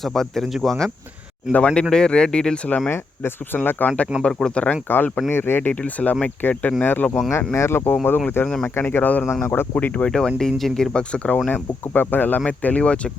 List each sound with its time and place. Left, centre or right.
0.0 s speech: centre
1.5 s speech: centre
2.9 s speech: left
4.2 s speech: centre
4.5 s speech: left
4.9 s speech: left
5.8 s speech: left
6.8 s speech: left
7.5 s speech: left
9.7 s speech: left
10.1 s speech: centre
11.1 s speech: left
11.4 s speech: left